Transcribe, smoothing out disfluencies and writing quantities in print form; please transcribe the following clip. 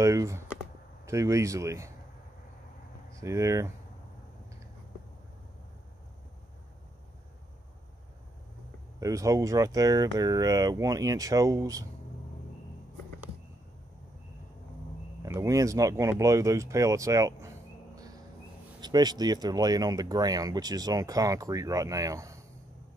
Too easily. See there? Those holes right there, they're 1-inch holes. And the wind's not going to blow those pellets out, especially if they're laying on the ground, which is on concrete right now.